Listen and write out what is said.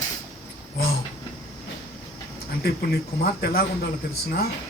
Wow, అంటే ఇప్పుడు నీ కుమార్తె ఎలాగ ఉండాలో తెలిసినా?